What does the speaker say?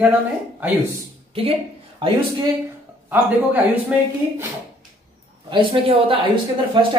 क्या नाम है? आयुष। ठीक है, आयुष के आप देखोगे आयुष में क्या होता है, आयुष के अंदर फर्स्ट।